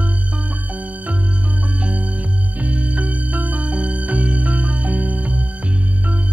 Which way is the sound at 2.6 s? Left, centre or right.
Right.